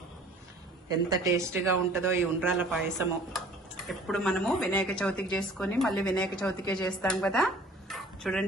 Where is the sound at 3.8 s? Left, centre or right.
Centre.